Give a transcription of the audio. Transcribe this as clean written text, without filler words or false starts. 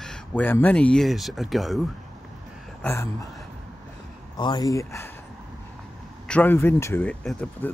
Where many years ago I drove into it.